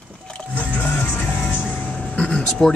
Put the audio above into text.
Sporty.